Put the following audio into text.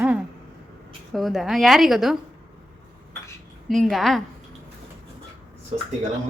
ಹೌದಾ? ಯಾರಿಗದು? ನಿಂಗಾ? ಸ್ವಸ್ತಿಗಲ್ಲ.